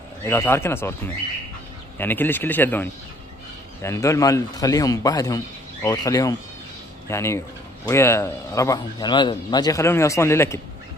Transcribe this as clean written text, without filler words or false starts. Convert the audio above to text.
إذا تعاركنا اصوركم إياهم. يعني كلش كلش اذوني. يعني ذول مال تخليهم بوحدهم أو تخليهم يعني ويا ربعهم، يعني ما جي يخلونهم يوصلون للأكل.